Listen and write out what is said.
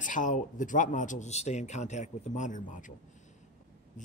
How the drop modules will stay in contact with the monitor module.